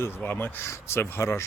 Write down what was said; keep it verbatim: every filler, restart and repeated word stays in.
З вами це в гаражі.